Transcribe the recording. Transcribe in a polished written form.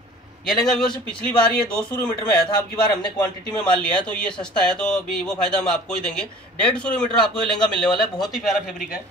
ये लहंगा व्यूअर्स पिछली बार ये 200 रुपये मीटर में आया था, अब की बार हमने क्वांटिटी में माल लिया है तो ये सस्ता है, तो अभी वो फायदा हम आपको ही देंगे। 150 रुपये मीटर आपको ये लहंगा मिलने वाला है, बहुत ही प्यारा फैब्रिक है।